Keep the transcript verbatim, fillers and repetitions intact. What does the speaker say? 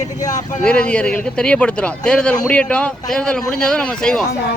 உயரதிகாரிகளுக்கு தெரியப்படுத்துகிறோம். தேர்தல் முடியட்டும், தேர்தல் முடிஞ்சதும் நம்ம செய்வோம்.